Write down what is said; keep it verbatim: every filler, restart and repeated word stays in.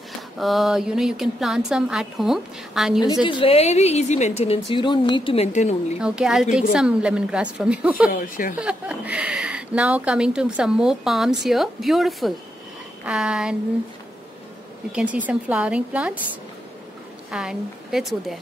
Uh, you know, you can plant some at home and use it. And it is very easy maintenance. You don't need to maintain only. It will Okay, I'll take grow. some lemongrass from you. Sure, sure. Now coming to some more palms here. Beautiful. And you can see some flowering plants. And let's go there.